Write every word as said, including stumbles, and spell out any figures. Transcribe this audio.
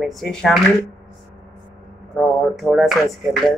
मिर्ची शामिल और थोड़ा सा इसके अंदर।